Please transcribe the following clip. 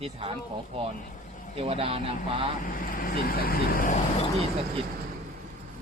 ธิษฐานขอพร เทวดานางฟ้า สิ่งศักดิ์สิทธิ์ที่สถิต